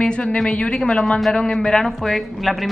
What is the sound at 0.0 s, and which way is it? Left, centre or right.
A woman's voice, left.